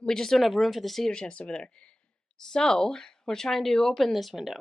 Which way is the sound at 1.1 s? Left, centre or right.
Left.